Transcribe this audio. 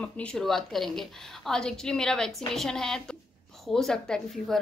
अपनी शुरुआत करेंगे। आज एक्चुअली मेरा वैक्सीनेशन है, तो हो सकता है कि फीवर।